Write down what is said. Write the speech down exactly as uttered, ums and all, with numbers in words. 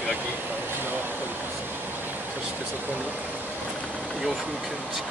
垣、まあ、沖縄っぽいです。そしてそこに洋風建築。